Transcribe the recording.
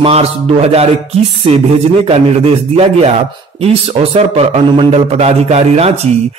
मार्च 2021 से भेजने का निर्देश दिया गया। इस अवसर पर अनुमंडल पदाधिकारी रांची।